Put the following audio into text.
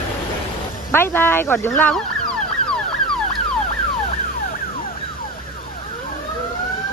By by गरिदिउँ ल अब।